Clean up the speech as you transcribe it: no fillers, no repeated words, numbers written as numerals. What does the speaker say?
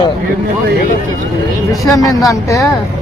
విషయం ఏంటంటే,